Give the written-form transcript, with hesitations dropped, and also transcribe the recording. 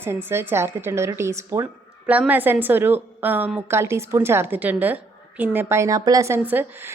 Essence ചേർത്തിട്ടുണ്ട് 1 teaspoon. Plum essence ഒരു 3/4 teaspoon ചേർത്തിട്ടുണ്ട്. പിന്നെ പൈനാപ്പിൾ എസൻസ്.